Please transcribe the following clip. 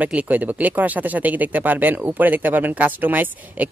Click করে দেবো। Click করার সাথে সাথে কি দেখতে পারবেন, উপরে দেখতে পারবেন কাস্টমাইজ।